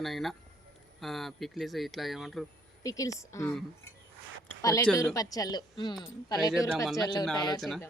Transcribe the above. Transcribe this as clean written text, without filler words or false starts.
అయినా పిక్లీస్ ఇట్లా ఏమంటారు? పికిల్స్, పల్లెటూరు పచ్చళ్ళు. ట్రై చేద్దామన్న చిన్న ఆలోచన.